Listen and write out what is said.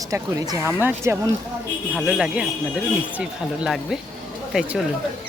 চেষ্টা করি যে আমার যেমন ভালো লাগে আপনাদেরও নিশ্চয়ই ভালো লাগবে। তাই চলুন।